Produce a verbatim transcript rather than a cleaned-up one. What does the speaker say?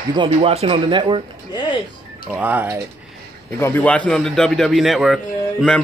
You gonna be watching on the network? Yes. Oh, all right. You're gonna be watching on the W W E Network. Yeah. Remember.